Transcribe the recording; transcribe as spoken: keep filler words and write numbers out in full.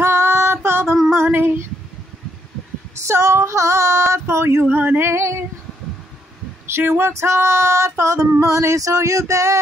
Hard for the money, so hard for you, honey. She works hard for the money, so you better.